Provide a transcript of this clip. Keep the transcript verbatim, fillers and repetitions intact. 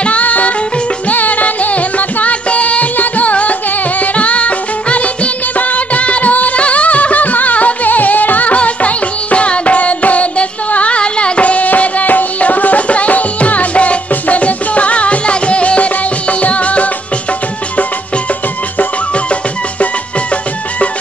मेड़ा ने मका के लगो गेड़ा, अरे बिन डारो हमा बेड़ा हो सैया गए बेदसवा लगे रहियो, सैया गए बेदसवा लगे रहियो।